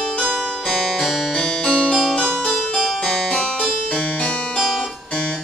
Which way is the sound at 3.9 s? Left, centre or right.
Left.